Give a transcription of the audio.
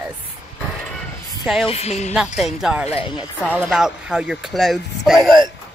Scales mean nothing, darling. It's all about how your clothes fit. Oh my God.